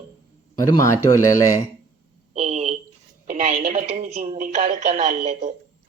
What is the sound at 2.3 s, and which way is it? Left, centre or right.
Speech, right.